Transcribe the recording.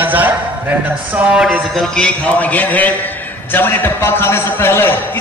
जाए। Random shot is goal kick, हवा में गेंद है, जमीनी टप्पा खाने से पहले।